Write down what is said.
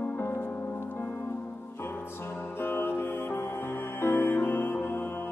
Getsem də dinim.